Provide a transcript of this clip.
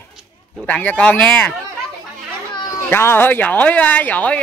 Chú tặng cho con nha. Trời ơi giỏi quá, giỏi.